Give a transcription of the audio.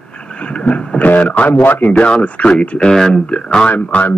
And I'm walking down the street, and I'm